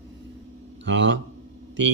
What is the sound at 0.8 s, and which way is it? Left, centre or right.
Speech, right.